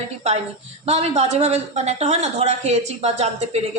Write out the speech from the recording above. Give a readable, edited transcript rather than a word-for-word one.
পাইনি, বা আমি বাজেভাবে মানে একটা হয় না ধরা খেয়েছি বা জানতে পেরে।